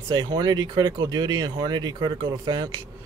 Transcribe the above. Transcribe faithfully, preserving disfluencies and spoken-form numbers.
Say Hornady Critical Duty and Hornady Critical Defense.